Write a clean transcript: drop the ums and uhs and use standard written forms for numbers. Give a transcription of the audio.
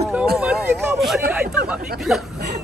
Calma, Maria, calma, Maria. Ai, toma, amiga.